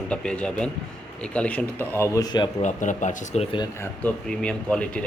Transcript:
পেয়ে যাবেন। এই কালেকশনটা তো অবশ্যই আপনারা পারচেস করে ফেলেন, এত প্রিমিয়াম কোয়ালিটির।